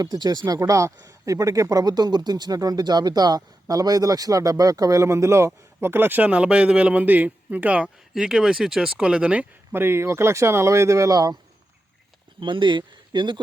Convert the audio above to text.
విజ్ఞప్తి చేసినా కూడా ఇప్పటికే ప్రభుత్వం గుర్తించినటువంటి జాబితా 45,71,000 మందిలో 1,45,000 మంది ఇంకా ఈకేవైసీ చేసుకోలేదని, మరి 1,45,000 మంది ఎందుకు